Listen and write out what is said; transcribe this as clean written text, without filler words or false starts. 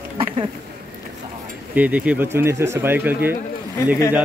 ये देखिए बच्चों ने इसे सफाई करके लेके जा।